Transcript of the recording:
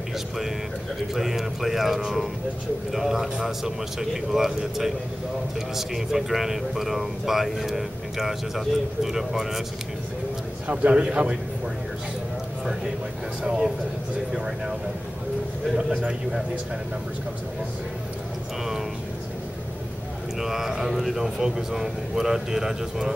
Each play in and play out. You know, not so much take people out there, take the scheme for granted, but buy in, and guys just have to do their part and execute. How You've been waiting 4 years for a game like this. How often does it feel right now that a night you have these kind of numbers comes along? You know, I really don't focus on what I did. I just want to